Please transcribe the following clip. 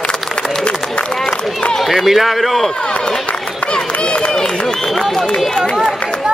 ¡Qué milagros!